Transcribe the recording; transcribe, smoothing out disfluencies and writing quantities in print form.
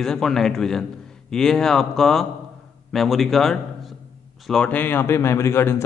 For night vision. ये है आपका memory card slot है, यहाँ पे मेमोरी कार्ड।